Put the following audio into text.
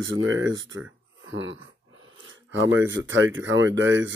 In there, is there? How many is it taking? How many days?